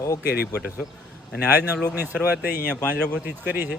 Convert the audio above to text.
Okay report હશો. અને આજના બ્લોગની શરૂઆત અહીંયા પાંજરાપોળથી જ કરી છે.